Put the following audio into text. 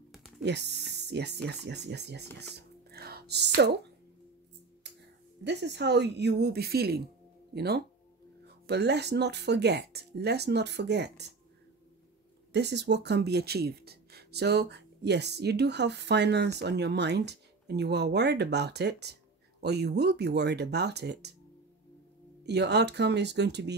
Yes, yes, yes, yes, yes, yes, yes. So this is how you will be feeling, you know. But let's not forget, this is what can be achieved. So yes, you do have finance on your mind and you are worried about it, or you will be worried about it. Your outcome is going to be